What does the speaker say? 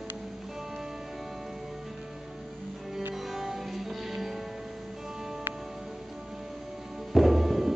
(no speech)